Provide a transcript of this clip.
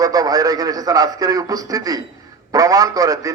ভাইরা এখানে এসেছেন। আজকের এই উপস্থিতি প্রমাণ করে।